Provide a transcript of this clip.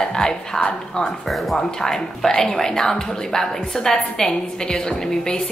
I've had on for a long time. But anyway, now I'm totally babbling. So that's the thing, these videos are gonna be basically